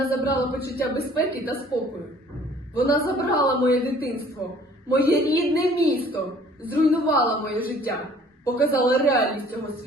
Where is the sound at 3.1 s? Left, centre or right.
Left.